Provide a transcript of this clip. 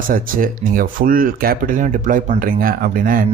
ஆச்சு, நீங்கள் full கேபிட்டலையும் deploy பண்ணுறீங்க அப்படின்னா என்ன?